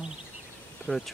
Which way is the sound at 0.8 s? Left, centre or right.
Centre.